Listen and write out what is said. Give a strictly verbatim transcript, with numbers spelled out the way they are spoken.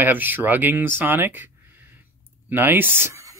I have Shrugging Sonic. Nice.